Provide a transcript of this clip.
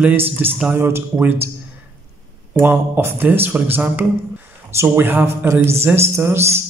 Place this diode with one of this, for example. So we have resistors.